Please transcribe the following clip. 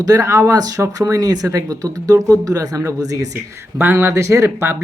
তোদের আওয়াজ সবসময় নিয়েছে থাকবো, তোদের দৌড় কত দূর আছে আমরা বুঝে গেছি। বাংলাদেশের পাবলিক।